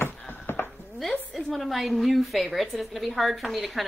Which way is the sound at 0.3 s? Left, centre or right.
Left.